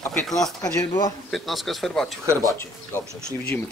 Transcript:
A 15 gdzie była? 15 jest w herbacie. W herbacie, dobrze, czyli widzimy.